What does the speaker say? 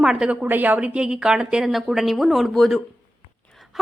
ಮಾಡಿದಾಗ ಕೂಡ ಯಾವ ರೀತಿಯಾಗಿ ಕಾಣುತ್ತೆ ಅನ್ನೋದನ್ನ ಕೂಡ ನೀವು ನೋಡ್ಬೋದು.